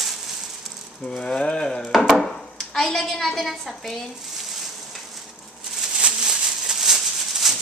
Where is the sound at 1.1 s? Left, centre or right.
Left.